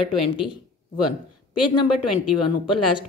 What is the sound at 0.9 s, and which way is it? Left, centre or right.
Speech, left.